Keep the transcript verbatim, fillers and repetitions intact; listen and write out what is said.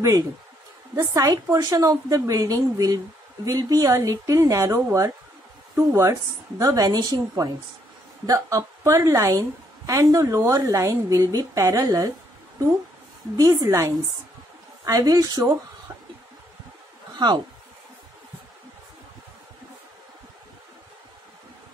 Building. The side portion of the building will, will be a little narrower towards the vanishing points. The upper line and the lower line will be parallel to these lines. I will show how.